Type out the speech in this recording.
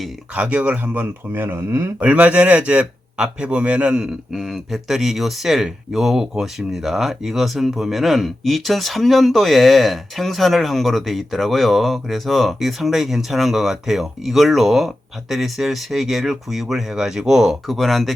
가격을 한번 보면은 얼마 전에 제 앞에 보면은 배터리 요 셀 요 곳입니다. 이것은 보면은 2003년도에 생산을 한 거로 돼 있더라고요. 그래서 이게 상당히 괜찮은 것 같아요. 이걸로 배터리 셀 3개를 구입을 해가지고 그분한테.